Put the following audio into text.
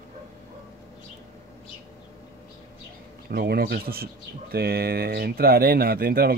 Lo bueno que esto te entra arena, te entra lo